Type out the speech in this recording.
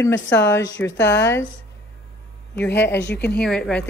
Massage your thighs, your head, as you can hear it right